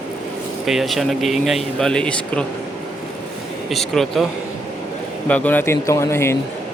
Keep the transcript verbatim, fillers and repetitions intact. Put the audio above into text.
Kaya siya nag-iingay. Bali, screw. Screw to. Bago natin tong anuhin.